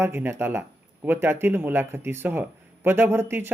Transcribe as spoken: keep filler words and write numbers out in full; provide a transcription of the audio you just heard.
घेण्यात आला व त्यातील मुलाखतीसह पदभरतीच्या.